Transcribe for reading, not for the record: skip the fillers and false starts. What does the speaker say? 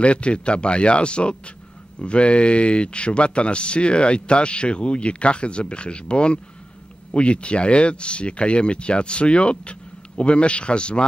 העליתי את הבעיה הזאת, ותשובת הנשיא הייתה שהוא ייקח את זה בחשבון, הוא יתייעץ, יקיים התייעצויות, ובמשך הזמן.